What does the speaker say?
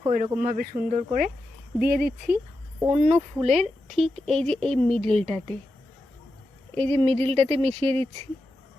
এরকমভাবে সুন্দর করে দিয়ে দিচ্ছি অন্য ফুলের ঠিক এই যে এই মিডিলটাতে, এই যে মিডিলটাতে মিশিয়ে দিচ্ছি।